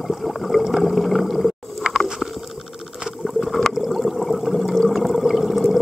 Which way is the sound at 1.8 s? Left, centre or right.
Right.